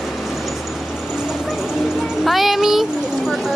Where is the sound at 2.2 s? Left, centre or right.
Centre.